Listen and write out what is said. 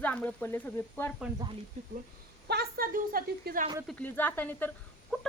जांभळं पडले सगळे, परपण झाली पिकून. 5-6 दिवसात इतकी जांभळं पिकली. जाताना तर कुठं.